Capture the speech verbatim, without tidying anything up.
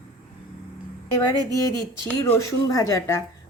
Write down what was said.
এবারে দিয়ে দিচ্ছি রসুন ভাজাটা।